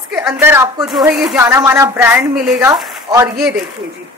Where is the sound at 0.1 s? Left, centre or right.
Centre.